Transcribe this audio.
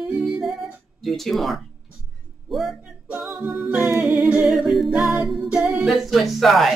Do two more. Working for the man every night and day. Let's switch sides.